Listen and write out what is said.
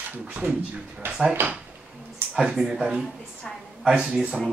祝福して導いてください。はじめにあたり、愛するイエス様の。